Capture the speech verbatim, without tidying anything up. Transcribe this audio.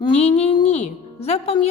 Ні-ні-ні, запам'ятай.